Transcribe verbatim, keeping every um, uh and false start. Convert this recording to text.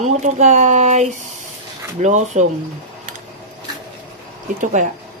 Ano to, guys? Blossom. Ito kaya.